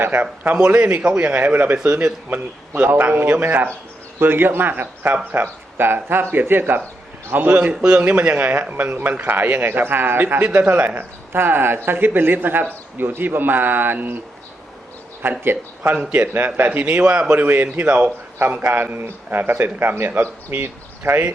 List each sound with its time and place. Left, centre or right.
0.0 s a man's voice: right
0.5 s a man's voice: right
7.7 s a man's voice: centre; by 14.2 s right
15.2 s a man's voice: right